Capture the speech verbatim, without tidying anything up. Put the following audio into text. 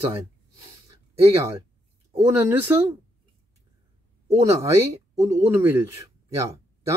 Sein. Egal. Ohne Nüsse, ohne Ei und ohne Milch. Ja.